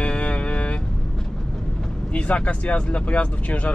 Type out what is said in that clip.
I zakaz jazdy dla pojazdów ciężarowych.